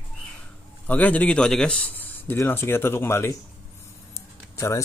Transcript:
Oke, jadi gitu aja guys. Jadi langsung kita tutup kembali. Caranya.